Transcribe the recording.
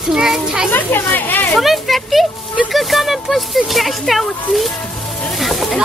Come on, Betty. You could come and push the trash down with me.